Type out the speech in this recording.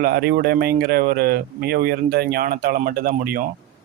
அறிவுடைமைங்கிற ஒரு மிக உயர்ந்த ஞானத்தால் மட்டும்தான் முடியும்.